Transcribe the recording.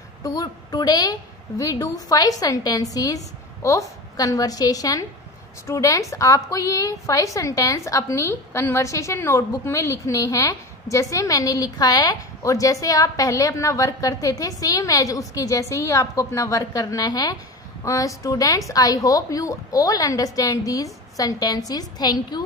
Today we do 5 sentences of conversation. Students, आपको ये 5 sentence अपनी कन्वर्सेशन notebook में लिखने हैं, जैसे मैंने लिखा है और जैसे आप पहले अपना वर्क करते थे सेम एज उसके जैसे ही आपको अपना वर्क करना है। Students, I hope you all understand these sentences. Thank you.